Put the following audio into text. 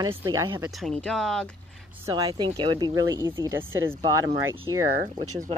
Honestly, I have a tiny dog, so I think it would be really easy to sit his bottom right here, which is what